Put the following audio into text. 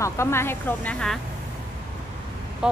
ก็มาให้ครบนะคะ